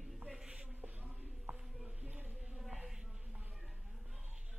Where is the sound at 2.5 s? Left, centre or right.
Centre.